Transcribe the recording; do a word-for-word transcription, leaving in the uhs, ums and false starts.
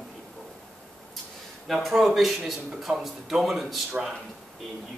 People. Now, prohibitionism becomes the dominant strand in U